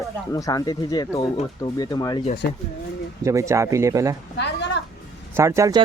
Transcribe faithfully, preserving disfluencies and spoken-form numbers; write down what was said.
હું શાંતિથી જઈએ તો તો બે તો મળી જશે. જો ભાઈ, ચા પી લે પહેલાં. સારું, ચાલ ચાલ.